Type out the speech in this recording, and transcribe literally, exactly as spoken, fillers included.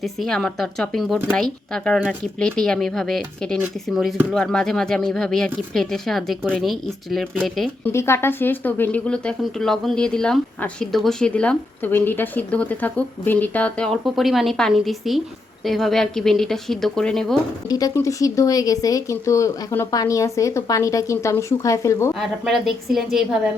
নিতেছি। আমার তো আর চপিং বোর্ড নাই, তার কারণে আর কি প্লেটেই আমি এভাবে কেটে নিতেছি মরিচগুলো। আর মাঝে মাঝে আমি এভাবেই আর কি প্লেটের সাহায্যে করে নিই, স্টিলের প্লেটে। ভেন্ডি কাটা শেষ, তো ভেন্ডিগুলো তো এখন একটু লবণ দিয়ে দিলাম আর সিদ্ধ বসিয়ে দিলাম। তো ভেন্ডিটা সিদ্ধ হতে থাকুক। ভেন্ডিটাতে অল্প পরিমাণে পানি দিছি, তো এভাবে আর কি ভেন্ডিটা সিদ্ধ করে নেব। ভেন্ডিটা কিন্তু সিদ্ধ হয়ে গেছে, কিন্তু এখনো পানি আছে, তো পানিটা কিন্তু আমি শুকায় ফেলবো। আর আপনারা দেখছিলেন যে এইভাবে আমি